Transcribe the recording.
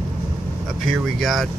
Up here we got